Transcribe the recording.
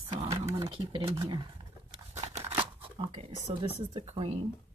So I'm gonna keep it in here. Okay, so this is the cream.